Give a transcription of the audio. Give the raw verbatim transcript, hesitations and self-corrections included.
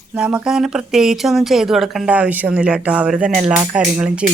നമുക്കങ്ങനെ പ്രത്യേകിച്ചൊന്നും ചെയ്തു കൊടുക്കേണ്ട ആവശ്യമൊന്നുമില്ല കേട്ടോ. അവർ തന്നെ എല്ലാ കാര്യങ്ങളും ചെയ്യും.